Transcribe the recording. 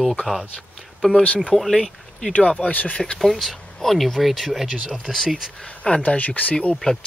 Door cards. But most importantly, you do have ISOFIX points on your rear two edges of the seats, and as you can see, all plugged.